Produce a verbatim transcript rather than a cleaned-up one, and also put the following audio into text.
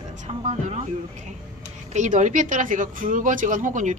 삼 번으로 이렇게. 그러니까 이 넓이에 따라서 얘가 굵어지건 혹은 이렇게.